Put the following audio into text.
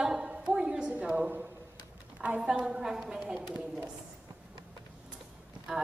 Well, 4 years ago, I fell and cracked my head doing this.